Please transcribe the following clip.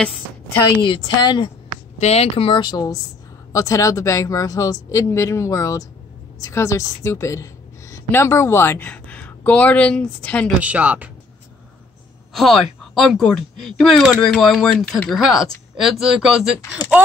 Telling you 10 banned commercials, or 10 of the banned commercials in Middenworld. It's because they're stupid. Number 1, Gordon's Tender Shop. Hi, I'm Gordon. You may be wondering why I'm wearing a tender hat. It's because it...